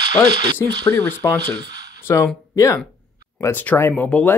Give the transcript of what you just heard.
But it seems pretty responsive. So yeah, let's try Mobile